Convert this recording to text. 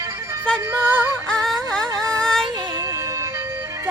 สันหมออาย